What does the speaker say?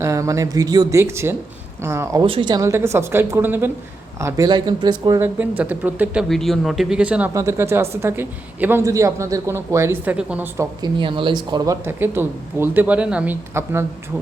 মানে ভিডিও দেখছেন, অবশ্যই চ্যানেলটাকে সাবস্ক্রাইব করে নেবেন আর bell icon press করে রাখবেন, যাতে প্রত্যেকটা ভিডিওর নোটিফিকেশান আপনাদের কাছে আসতে থাকে। এবং যদি আপনাদের কোনো কোয়ারিজ থাকে, কোনো স্টককে নিয়ে অ্যানালাইজ করবার থাকে, তো বলতে পারেন, আমি আপনার।